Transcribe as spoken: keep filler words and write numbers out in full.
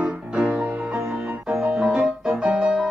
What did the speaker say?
(no speech)